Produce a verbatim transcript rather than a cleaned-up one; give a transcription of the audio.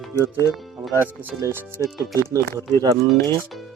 ভিডিওতে। আমরা আজকে চলে এসেছি একটু ভিন্ন ধর্মী রান্না নিয়ে।